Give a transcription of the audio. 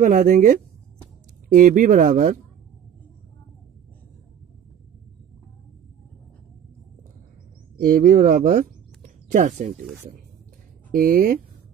बना देंगे, A B बराबर 4 सेंटीमीटर, ए।